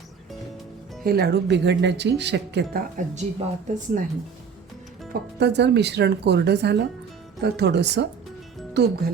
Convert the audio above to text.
हे लाडू बिघडण्याची शक्यता अजिबातच नाही. फक्त जर मिश्रण कोरडं झालं तर थोडंसं तूप घाला.